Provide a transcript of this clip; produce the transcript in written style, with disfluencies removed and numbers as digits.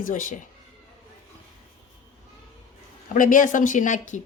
જોશે. આપણે 2 ચમચી નાખી.